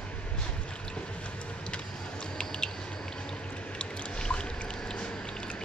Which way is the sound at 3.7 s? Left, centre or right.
Left.